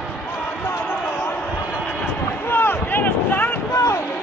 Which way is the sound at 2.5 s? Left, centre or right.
Left.